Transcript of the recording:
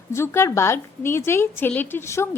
Zuckerberg নিজেই ছেলেটির সঙ্গে।